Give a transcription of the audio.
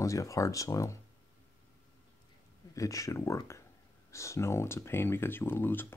Long as you have hard soil, it should work. Snow, it's a pain because you will lose a